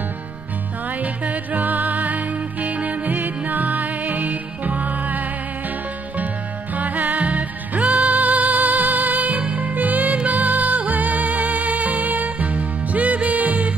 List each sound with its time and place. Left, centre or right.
0.8 s music: right